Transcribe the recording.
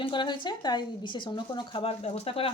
করা হয়েছে, তাই বিশেষ অন্য কোনো খাবার ব্যবস্থা করা।